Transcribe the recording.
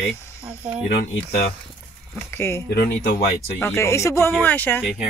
Okay. You don't eat the white, so you eat only up to here. Isubuan mo nga siya. Okay, here.